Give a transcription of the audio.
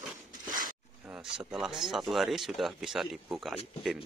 Setelah satu hari sudah bisa dibuka beam.